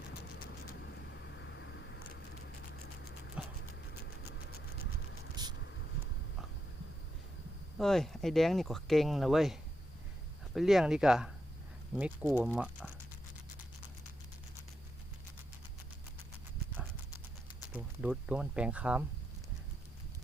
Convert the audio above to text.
เฮ้ย ไอ้แดงนี่ก็เก่งนะเว้ย ไปเลี้ยงดีกว่า มีกูมา ดู ดู ดูมันแป๋งคาม